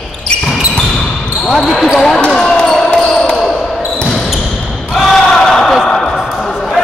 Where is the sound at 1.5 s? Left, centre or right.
Centre.